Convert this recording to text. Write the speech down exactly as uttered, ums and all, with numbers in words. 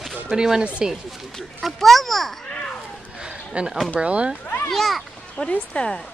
What do you want to see? A umbrella. An umbrella? Yeah. What is that?